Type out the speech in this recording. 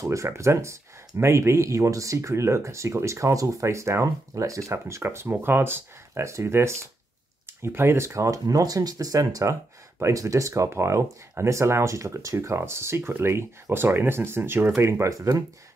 What this represents. Maybe you want to secretly look, so you've got these cards all face down. Let's just happen to grab some more cards. Let's do this. You play this card not into the center, but into the discard pile, and this allows you to look at two cards. So secretly, well, sorry, in this instance, you're revealing both of them.